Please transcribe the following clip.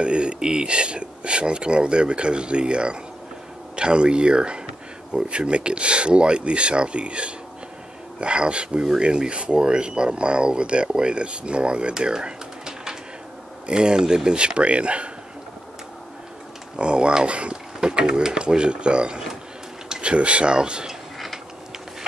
That is east. The sun's coming over there because of the time of year, which would make it slightly southeast. The house we were in before is about a mile over that way. That's no longer there. And they've been spraying. Oh wow. Look over, what is it, to the south.